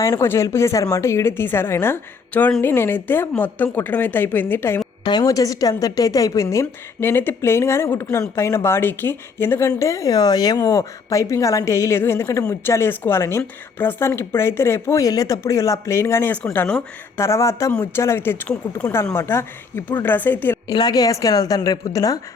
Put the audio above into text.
ఆయన కొంచెం హెల్ప్ చేశారనమాట, ఈడే తీశారు ఆయన. చూడండి, నేనైతే మొత్తం కుట్టడం అయితే అయిపోయింది. టైం వచ్చేసి 10:30 అయితే అయిపోయింది. నేనైతే ప్లెయిన్గానే కుట్టుకున్నాను పైన బాడీకి, ఎందుకంటే ఏమో పైపింగ్ అలాంటివి వేయలేదు, ఎందుకంటే ముత్యాలు వేసుకోవాలని. ప్రస్తుతానికి ఇప్పుడైతే రేపు వెళ్ళేటప్పుడు ఇలా ప్లెయిన్గానే వేసుకుంటాను, తర్వాత ముత్యాలు అవి తెచ్చుకొని కుట్టుకుంటాను అనమాట. ఇప్పుడు డ్రెస్ అయితే ఇలాగే వేసుకొని వెళ్తాను రేపు పొద్దున.